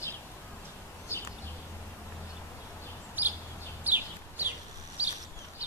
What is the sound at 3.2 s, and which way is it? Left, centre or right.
Bird, right.